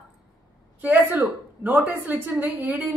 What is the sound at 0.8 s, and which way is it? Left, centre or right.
A woman's voice, right.